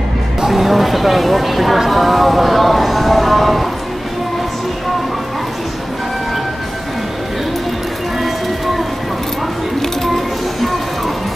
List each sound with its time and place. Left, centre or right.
0.4 s speech: centre
9.8 s music: centre